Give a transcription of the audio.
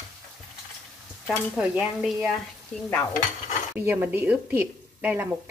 Trong thời gian đi chiên đậu, bây giờ mình đi ướp thịt. Đây là.